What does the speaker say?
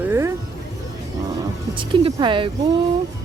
치킨도 팔고.